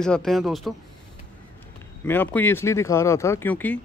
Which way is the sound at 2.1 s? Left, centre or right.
Centre.